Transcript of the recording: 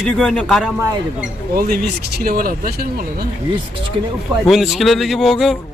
Yurgani qaramaydi bu. Oldin вес kichkina bo'ladi-da, shirin bo'ladi. Вес kichkina upay. Bu necha kiloligi bu aka?